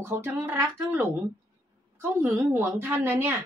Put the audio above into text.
เขาทั้งรักทั้งหลง เขาหึงหวงท่านนะเนี่ย